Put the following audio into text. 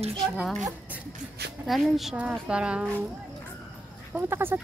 Siya. Ganun siya. Parang, pumunta ka sa